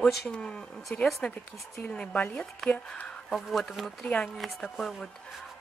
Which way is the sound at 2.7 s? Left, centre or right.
Left.